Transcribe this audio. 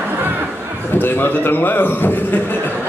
Tady máte tramvajovou.